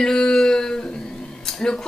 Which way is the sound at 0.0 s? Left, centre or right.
Centre.